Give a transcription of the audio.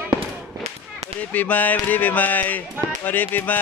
สวัสดีปีใหม่ สวัสดีปีใหม่ สวัสดีปีใหม่